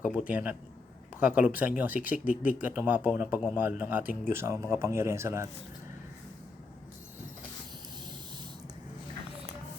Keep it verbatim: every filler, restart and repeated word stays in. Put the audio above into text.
Kabutihan at pakakalob sa inyo ang siksik, dikdik at umapaw ng pagmamahal ng ating Diyos ang makapangyarihan sa lahat.